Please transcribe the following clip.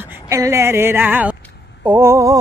And let it out. Oh.